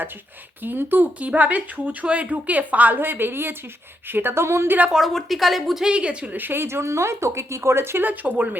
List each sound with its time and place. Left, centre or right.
0.6 s a woman's voice: right
4.9 s speech: centre
5.8 s speech: centre
6.3 s a woman's voice: right